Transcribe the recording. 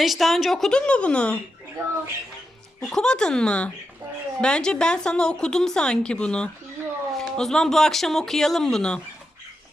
Hiç daha önce okudun mu bunu? Yok. Okumadın mı? Evet. Bence ben sana okudum sanki bunu. Yok. O zaman bu akşam okuyalım bunu.